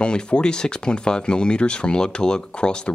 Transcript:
Only 46.5 millimeters from lug to lug across the